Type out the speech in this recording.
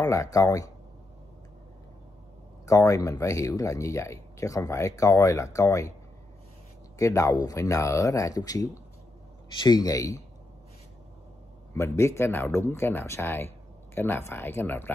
Là coi. Coi mình phải hiểu là như vậy, chứ không phải coi là coi. Cái đầu phải nở ra chút xíu, suy nghĩ. Mình biết cái nào đúng, cái nào sai, cái nào phải, cái nào trái.